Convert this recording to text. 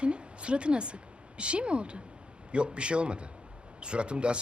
Senin? Suratın asık. Bir şey mi oldu? Yok, bir şey olmadı. Suratım da.